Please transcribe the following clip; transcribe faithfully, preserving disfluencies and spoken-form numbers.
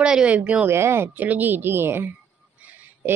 बड़ा रिवाइव क्यों हो गया है? चलो जीत ही गए हैं।